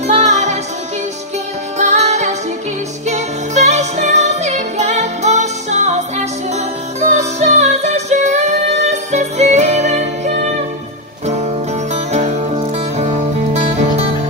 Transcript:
Már esik is kint, már esik is kint, vesd le az inget, mossa az eső, mossa az eső össze szívünket.